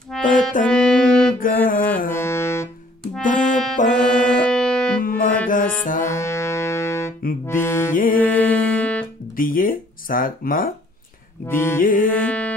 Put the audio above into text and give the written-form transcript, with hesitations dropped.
पतंगा ध प म ग सा दिए दिए सा मा दिए।